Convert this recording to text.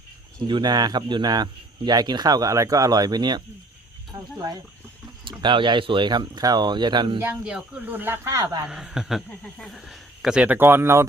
อยู่นาครับอยู่นา ยายกินข้าวกับอะไรก็อร่อยไปเนี่ย ข้าวสวย ข้าวยายสวยครับ ข้าวยายทัน อย่างเดียวคือรุ่นราคาบาท เกษตรกรเรา